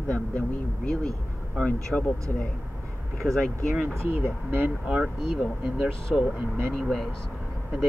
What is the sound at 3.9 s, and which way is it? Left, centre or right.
Speech, right.